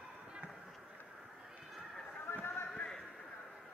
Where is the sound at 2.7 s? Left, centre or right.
Centre.